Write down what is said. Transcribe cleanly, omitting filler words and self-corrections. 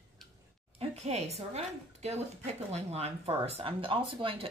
Okay, so we're going to go with the pickling lime first. I'm also going to